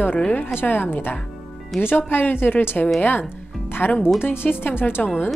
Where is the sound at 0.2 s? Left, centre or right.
Left.